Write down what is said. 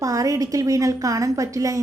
പാറയിടുക്കിൽ വീണാൽ കാണാൻ പറ്റില്ല.